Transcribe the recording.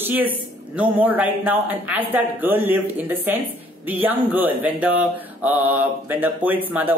She is no more right now, and as that girl lived, in the sense, the young girl, when the poet's mother